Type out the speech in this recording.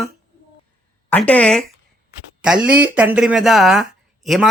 అంటే తల్లి తండ్రి మీద.